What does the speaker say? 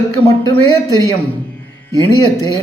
மட்டுமே தெரியும் இனிய தேன்.